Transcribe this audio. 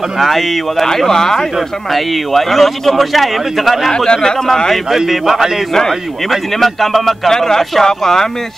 Aiwa. Aiwa, aiwa, shamari. Aiwa, iwe uchitomboshaya hembe dzakanaka, uchipfeka mamvemvemvembe akadai so. Hembe dzine makamba magamba. Tariro wako hame.